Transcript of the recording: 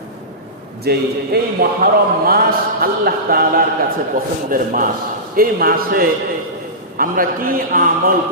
যে এই মুহররম মাস আল্লাহ তাআলার কাছে পছন্দের মাস, এই মাসে আমরা কি আমল